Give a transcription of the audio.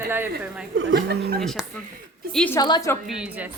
Neler yapıyorum arkadaşlar. Yaşasın. İnşallah çok büyüyeceğiz.